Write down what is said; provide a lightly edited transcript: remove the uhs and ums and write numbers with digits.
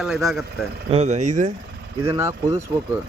ಎಲ್ಲ ಇದಾಗತ್ತೆ. ಹೌದಾ? ಇದು ಇದನ್ನ ಕುದಿಸ್ಬೇಕು.